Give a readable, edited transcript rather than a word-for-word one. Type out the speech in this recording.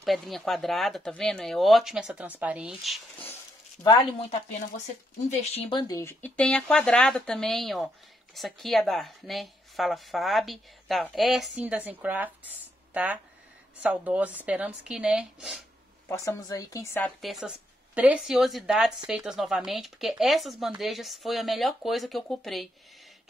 Pedrinha quadrada, tá vendo? É ótima essa transparente. Vale muito a pena você investir em bandeja. E tem a quadrada também, ó. Essa aqui é da, né, Fala Fab, da é sim das Crafts, tá? Saudosa, esperamos que, né, possamos aí, quem sabe, ter essas preciosidades feitas novamente, porque essas bandejas foi a melhor coisa que eu comprei.